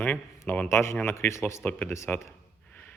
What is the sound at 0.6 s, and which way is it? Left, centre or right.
Speech, left.